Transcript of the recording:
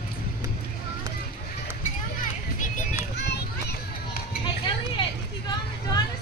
Hey Elliot, if you go on the dinosaur.